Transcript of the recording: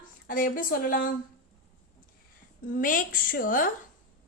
அதை எப்படி சொல்லலாம்? Make sure.